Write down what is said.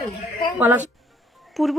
পলাশ। পূর্ব।